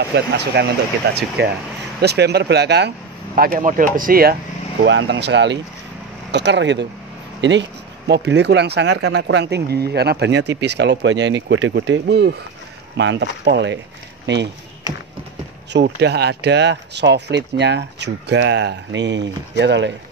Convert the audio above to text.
Buat masukan untuk kita juga. Terus bumper belakang pakai model besi ya, ganteng sekali, keker gitu. Ini mobilnya kurang sangar karena kurang tinggi, karena bannya tipis. Kalau bannya ini gede-gede, wuh, mantep pol ya. Nih sudah ada softlitnya juga nih ya toh.